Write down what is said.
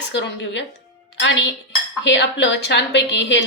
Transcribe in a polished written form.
करून घेऊयात आणि हे आपलं छानपैकी हे.